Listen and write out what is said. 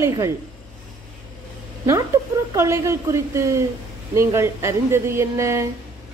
கலைகள். நாட்டுப்புற கலைகள் குறித்து நீங்கள் அறிந்தது என்ன?